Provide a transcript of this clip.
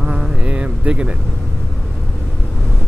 I am digging it.